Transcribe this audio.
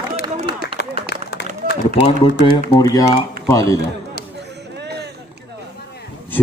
आणि पॉईंट भेटतोय मोरया पालीला.